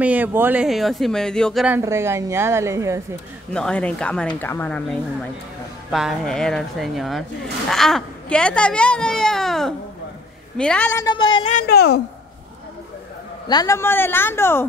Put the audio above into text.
Me llevó, le dije yo así, me dio gran regañada, le dije así. No, era en cámara, me dijo Mike. Pajero el señor. Ah, ¿qué está viendo yo? Mira, la ando modelando. La ando modelando.